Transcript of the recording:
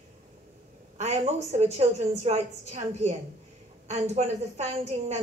I am also a children's rights champion and one of the founding members.